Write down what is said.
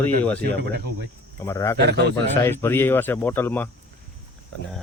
ભરી આવ્યા છીએ આપણે. અમારા રાકેશભાઈ પણ સાઈઝ ભરી આવ્યા છે બોટલમાં અને.